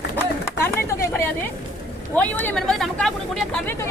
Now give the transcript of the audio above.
கருணை தொகை கிடையாது. ஓய்வூதியம் என்பது நமக்காக கொடுக்கக்கூடிய கருணை தொகை.